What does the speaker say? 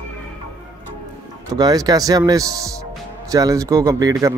तो गाइस कैसे हमने इस चैलेंज को कंप्लीट करना।